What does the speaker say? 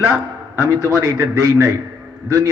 আমি তোমার এইটা দেই নাই। দুনিয়া।